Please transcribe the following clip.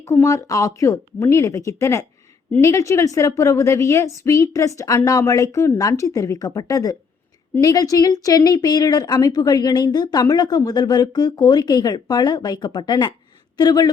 குமார் ஆகியோர் முன்னிலை வகித்தனர். நிகழ்ச்சிகள் சிறப்புற உதவிய ஸ்வீட் ட்ரஸ்ட் அண்ணாமலைக்கு நன்றி தெரிவிக்கப்பட்டது. நிகழ்ச்சியில் சென்னை பேரிடர் அமைப்புகள் இணைந்து தமிழக முதல்வருக்கு கோரிக்கைகள் பல வைக்கப்பட்டன. திருவள்ளுவர்.